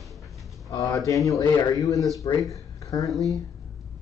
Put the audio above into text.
Daniel A., are you in this break currently?